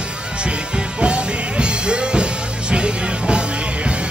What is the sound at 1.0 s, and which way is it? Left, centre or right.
Music, right.